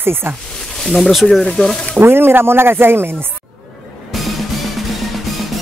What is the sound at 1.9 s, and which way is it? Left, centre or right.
Speech, right.